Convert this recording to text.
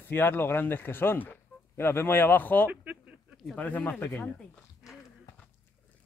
Apreciar lo grandes que son. Que las vemos ahí abajo y parecen más pequeñas.